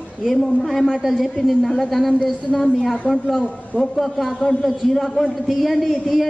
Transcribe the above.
ఏమో మాయమాటలు చెప్పి నేను నల్లధనం చేస్తున్నా, మీ అకౌంట్లో ఒక్కొక్క అకౌంట్లో జీరో అకౌంట్లు తీయండి తీయండి.